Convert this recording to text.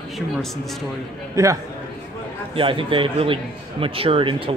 Humorous in the story. Yeah. Yeah, I think they had really matured into